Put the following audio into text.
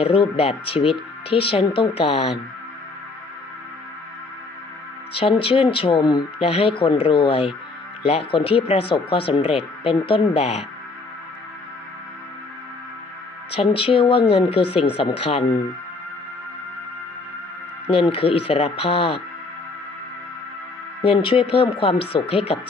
รูปแบบชีวิตที่ฉันต้องการ ฉันชื่นชมและให้คนรวยและคนที่ประสบความสำเร็จเป็นต้นแบบ ฉันเชื่อว่าเงินคือสิ่งสำคัญ เงินคืออิสรภาพ เงินช่วยเพิ่มความสุขให้กับ